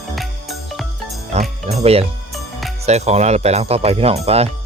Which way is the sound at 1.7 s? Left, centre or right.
Right.